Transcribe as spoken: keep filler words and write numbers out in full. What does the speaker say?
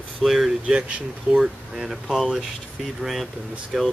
Flared ejection port and a polished feed ramp and the skeleton.